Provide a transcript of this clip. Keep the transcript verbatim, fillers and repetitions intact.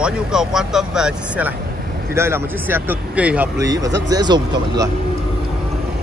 Có nhu cầu quan tâm về chiếc xe này thì đây là một chiếc xe cực kỳ hợp lý và rất dễ dùng cho mọi người.